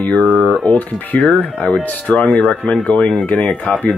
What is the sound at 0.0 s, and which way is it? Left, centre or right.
Speech, left.